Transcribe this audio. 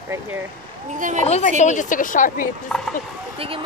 Right here. It looks like someone just took a Sharpie and just I think it